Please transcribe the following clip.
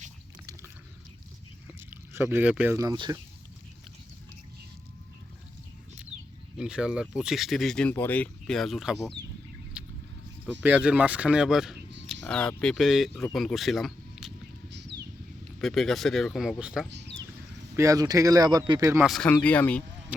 সব জায়গায় পেঁয়াজ নামছে। ইনশাআল্লাহ 25-30 দিন পরেই পেঁয়াজ উঠাবো। তো পেঁয়াজের মাঝখানে আবার পেঁপে রোপণ করছিলাম, পেঁপে গাছের এরকম অবস্থা। পেঁয়াজ উঠে গেলে আবার পেঁপের মাঝখান দিয়ে আমি